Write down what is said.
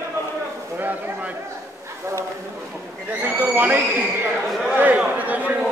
এটা 180।